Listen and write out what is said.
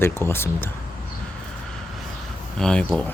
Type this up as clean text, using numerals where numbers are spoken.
될 것 같습니다. 아이고.